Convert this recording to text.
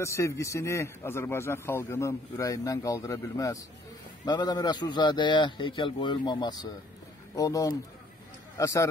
Sevgisini Azərbaycan xalqının ürəyindən qaldıra bilməz. Məmməd Əmin Rəsulzadəyə heykəl qoyulmaması, onun əsərləri